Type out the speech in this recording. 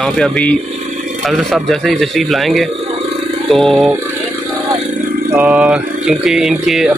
यहाँ पे अभी हज़रत साहब जैसे ही तशरीफ़ लाएंगे तो क्योंकि इनके।